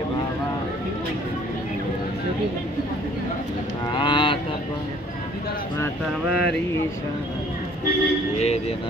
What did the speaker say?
బాబా. ఏదిన.